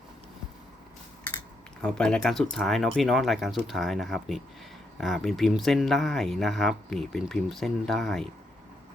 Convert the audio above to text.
เอาไปรายการสุดท้ายเนาะพี่เนาะรายการสุดท้ายนะครับนี่ เป็นพิมพ์เส้นได้นะครับนี่เป็นพิมพ์เส้นได้